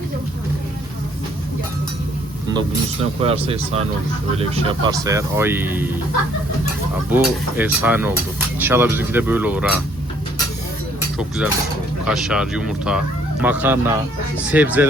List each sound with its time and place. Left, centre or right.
2.5 s speech: centre
7.1 s speech: centre
12.0 s speech: centre